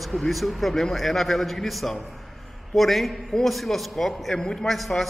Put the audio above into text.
Descobrir se o problema é na vela de ignição. Porém, com o osciloscópio é muito mais fácil.